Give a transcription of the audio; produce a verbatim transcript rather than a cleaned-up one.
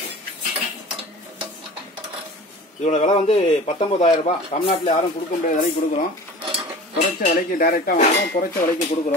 இதோட விலை வந்து பத்தொன்பதாயிரம் ரூபாய். தமிழ்நாட்டில் யாரும் கொடுக்க முடியாத விலைக்கு கொடுக்குறோம். குறைச்ச விலைக்கு டைரெக்டாக வாங்குறோம், குறைச்ச விலைக்கு கொடுக்குறோம்.